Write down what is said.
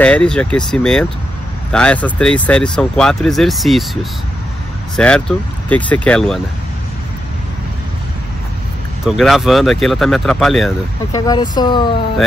Séries de aquecimento, tá? Essas três séries são quatro exercícios, certo? O que que você quer, Luana? Tô gravando aqui, ela tá me atrapalhando. É que agora eu sou.